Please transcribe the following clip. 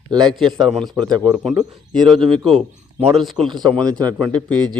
Like చేస్తారు మనస్ఫూర్తిగా కోరుకుంటూ, ఈరోజు మీకు మోడల్ స్కూల్కి సంబంధించినటువంటి పీజీ.